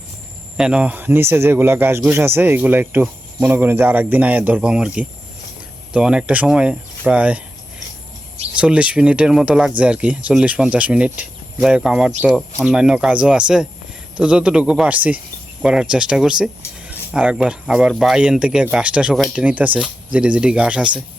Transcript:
N নিচে যেগুলা ঘাস ঘুষ আছে এগুলা একটু মনে করেন যে আর একদিন আয়া ধরবাম আর কি। তো অনেকটা সময় প্রায় 40 মিনিটের মতো লাগছে আর কি, 40-50 মিনিট। যাই হোক, আমার তো অন্যান্য কাজও আছে, তো যতটুকু পারছি করার চেষ্টা করছি। আর একবার আবার বাই এন থেকে ঘাসটা শুকাইতে নিতেছে, যেটি যেটি ঘাস আছে।